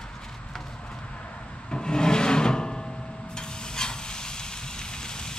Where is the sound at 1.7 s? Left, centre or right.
Left.